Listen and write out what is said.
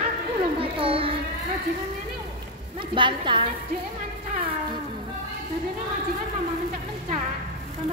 Aku lho, Mbak To. Majikan ini majikan Bantal. Dia mancal. Jadi ini majikan tambah mencak-mencak. Tambah.